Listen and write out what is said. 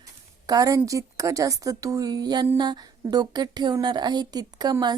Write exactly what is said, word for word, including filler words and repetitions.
कारण जितकं जास्त तू यांना डोक्यात ठेवणार आहे तितका.